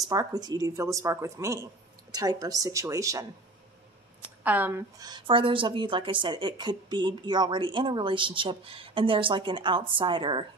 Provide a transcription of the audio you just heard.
Spark with you? Do you feel the spark with me? Type of situation. For others of you, like I said, it could be you're already in a relationship and there's like an outsider.